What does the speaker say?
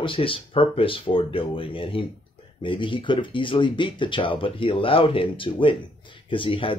Was his purpose for doing, and maybe he could have easily beat the child, but he allowed him to win because he had